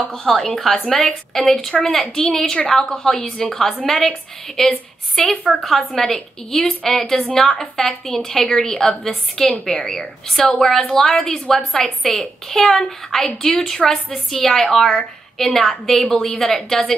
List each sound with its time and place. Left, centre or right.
0.4 s a woman's voice: centre